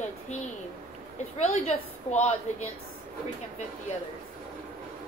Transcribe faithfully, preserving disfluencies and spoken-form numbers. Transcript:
A team. It's really just squads against freaking fifty others.